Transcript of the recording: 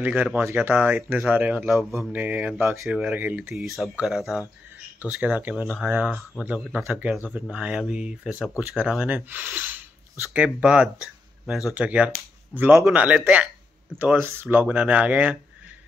घर पहुंच गया था। इतने सारे मतलब हमने अंताक्षरी वगैरह खेली थी, सब करा था। तो उसके बाद आके मैं नहाया, मतलब इतना थक गया था तो फिर नहाया भी, फिर सब कुछ करा मैंने। उसके बाद मैंने सोचा कि यार व्लॉग बना लेते हैं, तो बस व्लॉग बनाने आ गए हैं।